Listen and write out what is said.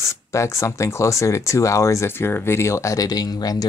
Expect something closer to 2 hours if you're video editing, rendering.